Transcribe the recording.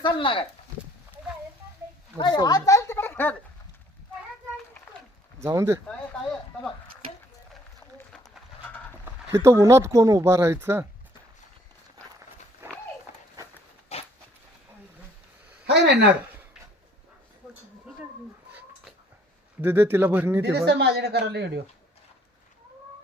चाल ना काय? काय, आज जाईल तिकडे खेळ. जाऊन दे. काय काय चला. इथं उन्हात कोण उभा राहायचं? हाय नाही नाड. दे दे तिला भरणी दे. दिले सर माझ्याकडे करायला व्हिडिओ.